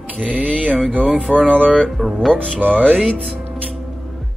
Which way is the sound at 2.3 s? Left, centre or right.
Centre.